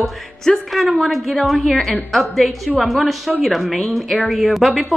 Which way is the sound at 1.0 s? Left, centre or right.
Centre.